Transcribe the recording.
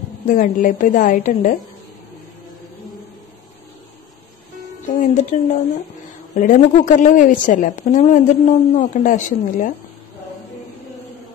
ഇത് കണ്ടില്ലേ, ഇപ്പോൾ ഇതായിട്ടുണ്ട്. വെന്തിട്ടുണ്ടോയെന്ന് ഓൾറെഡി നമ്മൾ കുക്കറിൽ വേവിച്ചല്ലേ, അപ്പം നമ്മൾ വെന്തിട്ടുണ്ടോയെന്ന് നോക്കേണ്ട ആവശ്യമൊന്നുമില്ല.